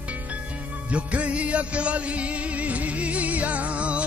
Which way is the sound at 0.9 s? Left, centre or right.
Right.